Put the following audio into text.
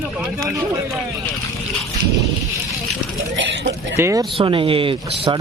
1301.